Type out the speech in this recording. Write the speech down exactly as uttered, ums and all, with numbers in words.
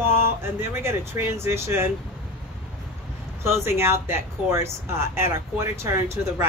And then we're gonna transition, closing out that course, uh, at our quarter turn to the right.